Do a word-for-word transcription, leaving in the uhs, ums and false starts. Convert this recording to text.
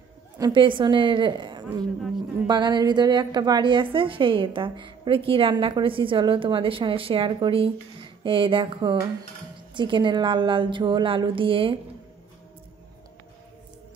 পেছনের বাগানের ভিতরে একটা বাড়ি আছে, সেই এটা। তারপরে কী রান্না করেছি চলো তোমাদের সঙ্গে শেয়ার করি। এই দেখো চিকেনের লাল লাল ঝোল আলু দিয়ে।